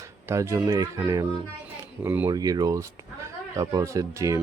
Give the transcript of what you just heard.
তার জন্য এখানে মুরগির রোস্ট, তারপর হচ্ছে ডিম।